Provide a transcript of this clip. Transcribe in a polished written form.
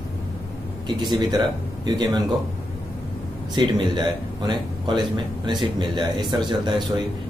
कि किसी भी तरह यूके में उनको सीट मिल जाए, उन्हें कॉलेज में उन्हें सीट मिल जाए। इस तरह चलता है स्टोरी।